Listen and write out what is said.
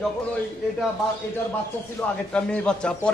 যখন ওই এটার বাচ্চা ছিল, আগেরটা মেয়ে বাচ্চা, পরে।